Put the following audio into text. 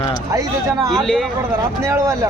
ಐದು ಜನ ಇಲ್ಲಿ. 6 ಜನ ಕೊಡ್ದಾರ, ಅದನ್ನ ಹೇಳುವಲ್ಲ.